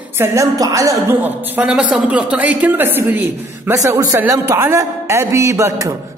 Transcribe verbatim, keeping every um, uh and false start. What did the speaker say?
سلمت على نقط، فأنا مثلا ممكن اختار اي كلمة بس باليه، مثلا أقول سلمت على أبي بكر.